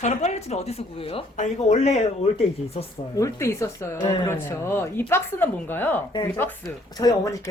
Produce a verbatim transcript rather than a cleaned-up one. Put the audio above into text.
저런 빨래줄 어디서 구해요? 아, 이거 원래 올 때 이게 있었어요. 올 때 있었어요. 네. 그렇죠. 이 박스는 뭔가요? 이 네, 저- 박스. 저희 어머니께서.